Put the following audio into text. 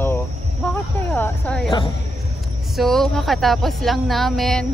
Bakit kaya? Sayang. So, kakatapos lang namin.